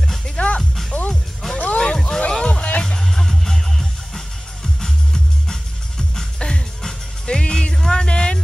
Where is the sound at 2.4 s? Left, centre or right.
Left.